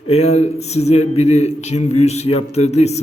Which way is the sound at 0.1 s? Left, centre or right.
Left.